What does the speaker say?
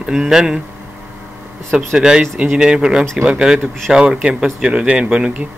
Non subsidise engineering programmes की बात करें तो पेशावर कैंपस, जलोज़ई एंड बन्नू की।